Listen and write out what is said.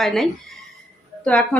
হয় নাই। তো এখন।